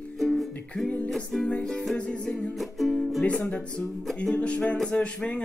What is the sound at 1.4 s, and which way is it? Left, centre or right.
Music, left.